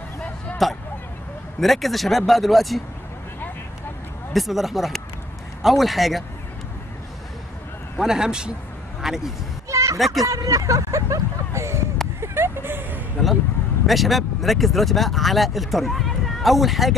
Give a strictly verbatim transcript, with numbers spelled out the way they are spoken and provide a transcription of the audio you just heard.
طيب نركز يا شباب بقى دلوقتي. بسم الله الرحمن الرحيم. أول حاجة وأنا همشي على ايدي، نركز. يلا ماشي يا شباب، نركز دلوقتي بقى على الطريق. أول حاجة.